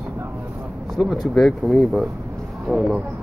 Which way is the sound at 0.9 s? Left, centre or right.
Centre.